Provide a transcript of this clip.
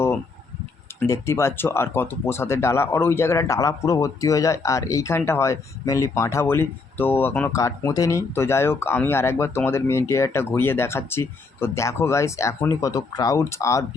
দেখতেই পাচ্ছ আর কত প্রসাদের ডালা, আর ওই জায়গাটা ডালা পুরো ভর্তি হয়ে যায়। আর এইখানটা হয় মেনলি পাঁঠা বলি। তো এখনও কাঠ পোঁতেনি। তো যাই হোক, আমি আর একবার তোমাদের মেন ইন্টেরিয়ারটা ঘুরিয়ে দেখাচ্ছি। তো দেখো গাইস, এখনই কত ক্রাউডস আর।